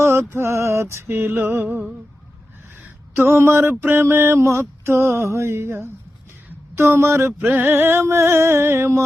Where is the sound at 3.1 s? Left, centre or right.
Right.